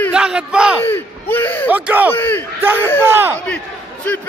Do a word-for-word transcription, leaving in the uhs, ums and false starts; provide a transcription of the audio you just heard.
T'arrêtes pas. Oui. Encore. T'arrêtes pas. Super.